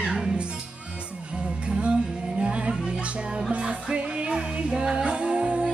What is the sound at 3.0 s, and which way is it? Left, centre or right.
Music, right.